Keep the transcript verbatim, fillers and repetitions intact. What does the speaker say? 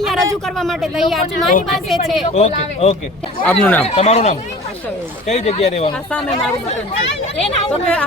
અહીંયા રજૂ કરવા માટે તૈયાર છું, મારી પાસે છે. ઓકે ઓકે આપનું નામ? તમારું નામ? કઈ જગ્યાએ રહેવાનું? સામે મારું મકાન છે. તો કે.